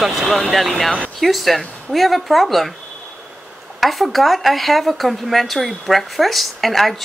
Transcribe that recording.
Comfortable in Delhi now. Houston, we have a problem. I forgot I have a complimentary breakfast and I